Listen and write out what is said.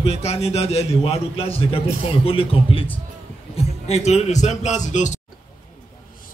Pé ká ní dáadé ẹ lè wá rú gíláàsì kẹ́kún fún mi kó lè complete, nítorí resemblance is just.